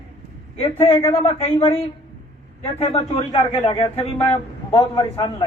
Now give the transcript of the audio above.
ایتھے ایہہ کہندا میں کئی واری ایتھے میں چوری کر کے لے گیا، ایتھے وی میں بہت واری سنھ لائی۔